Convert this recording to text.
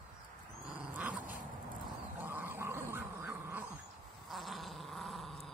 (no speech)